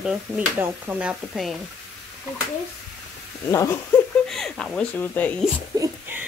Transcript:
The meat don't come out the pan. Like this? No. I wish it was that easy.